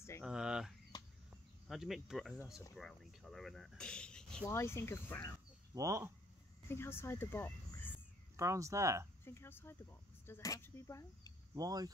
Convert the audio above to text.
How do you make that's a brownie colour, isn't it? Why think of brown? What? Think outside the box. Brown's there. Think outside the box. Does it have to be brown? Why?